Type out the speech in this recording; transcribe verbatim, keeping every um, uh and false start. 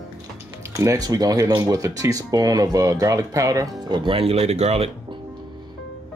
Next, we're gonna hit them with a teaspoon of uh, garlic powder or granulated garlic.